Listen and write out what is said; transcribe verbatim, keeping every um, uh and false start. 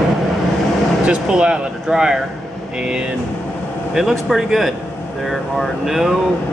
Just pull out of the dryer and it looks pretty good. There are no